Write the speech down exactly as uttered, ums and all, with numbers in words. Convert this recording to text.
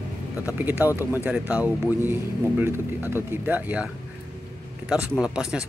Tetapi kita untuk mencari tahu bunyi mobil itu atau tidak ya, kita harus melepasnya.